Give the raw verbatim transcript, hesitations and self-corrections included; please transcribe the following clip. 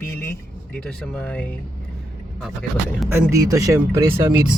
Pili dito sa may ah, pakita ko sa inyo. Andito syempre sa Meats.